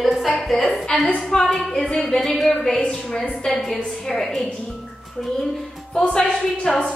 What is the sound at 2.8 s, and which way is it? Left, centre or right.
Speech, left.